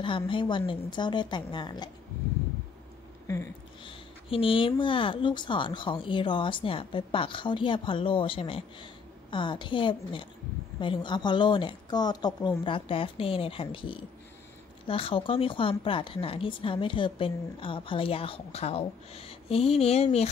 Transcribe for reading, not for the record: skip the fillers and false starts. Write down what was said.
ทำให้วันหนึ่งเจ้าได้แต่งงานแหละ ทีนี้เมื่อลูกศรของอีรอสเนี่ยไปปักเข้าที่อพอลโลใช่ไหม เทพเนี่ยหมายถึงอพอลโลเนี่ยก็ตกหลุมรักแดฟเน่ในทันที และเขาก็มีความปรารถนาที่จะทำให้เธอเป็นภรรยาของเขา ในที่นี้มี